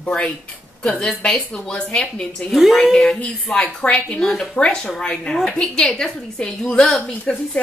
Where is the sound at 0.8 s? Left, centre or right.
Centre.